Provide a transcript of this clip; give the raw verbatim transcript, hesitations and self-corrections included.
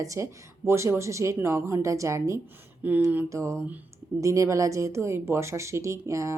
আছে, বসে বসে সিট, ন ঘন্টা জার্নি। তো দিনের বেলা যেহেতু ওই বসার সিটই।